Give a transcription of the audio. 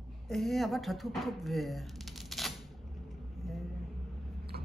E a va tha thup thup ve.